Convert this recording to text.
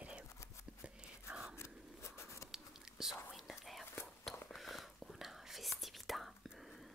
Samhain è appunto una festività.